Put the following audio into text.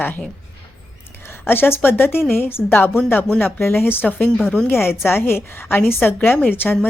आहे. अशाच पद्धतीने दाबून दाबून आपल्याला हे स्टफिंग भरून घ्यायचं आहे आणि सगळ्या मिरच्यांमध्ये.